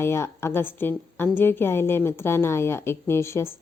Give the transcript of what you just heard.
Augustine, അന്ത്യോക്യായിലെ മെത്രാനായ Ignatius.